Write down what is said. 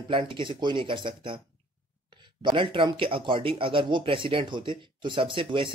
Plan तरीके से कोई नहीं कर सकता। डोनाल्ड ट्रंप के अकॉर्डिंग अगर वो प्रेसिडेंट होते तो सबसे यूएस।